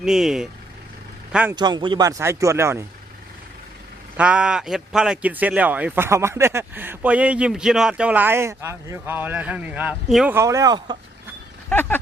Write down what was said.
นี่ทางช่องผู้ใหญ่บ้านสายจวดแล้วนี่ ถ้าเฮ็ดภารกิจเสร็จแล้วไอ้ฟ้าวมาเด้อพ่อใหญ่ยิ้มคิดฮอดเจ้าหลาย ครับหิวข้าวแล้วทั้งนี้ครับ หิวเขาแล้ว